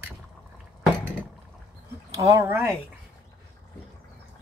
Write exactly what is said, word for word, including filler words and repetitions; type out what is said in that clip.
All right.